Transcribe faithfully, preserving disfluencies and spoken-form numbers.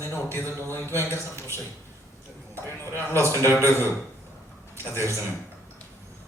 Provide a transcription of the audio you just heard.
Not ചെയ്തിട്ടുണ്ടോ, എനിക്ക് ഭയങ്കര സന്തോഷമായി. ആണല്ലോ അസിസ്റ്റന്റ് ഡയറക്ടേഴ്സ് അത്യാവശ്യത്തിന്.